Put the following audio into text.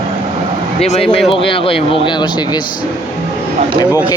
Di, may booking ako, may booking ako si Chris. May booking.